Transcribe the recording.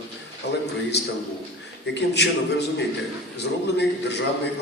Але проїзд там був. Яким чином, ви розумієте, зроблений державний